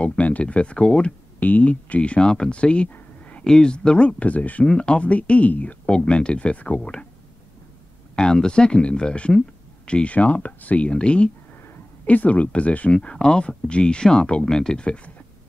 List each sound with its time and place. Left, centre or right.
0.0 s speech: centre
8.2 s speech: centre